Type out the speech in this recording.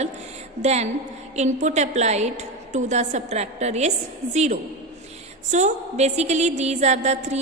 Then input applied to the subtractor is 0. So basically these are the three